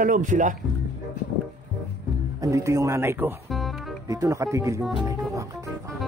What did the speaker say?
Sa loob sila. Andito yung nanay ko. Dito nakatigil yung nanay ko, mga katribo.